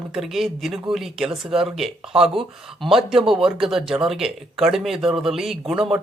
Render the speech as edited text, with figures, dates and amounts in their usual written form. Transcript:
ಕಾರ್ಮಿಕರಿಗೆ, ದಿನಗೂಲಿ ಕೆಲಸಗಾರರಿಗೆ ಹಾಗೂ ಮಧ್ಯಮ ವರ್ಗದ ಜನರಿಗೆ ಕಡಿಮೆ ದರದಲ್ಲಿ ಗುಣಮಟ್ಟ.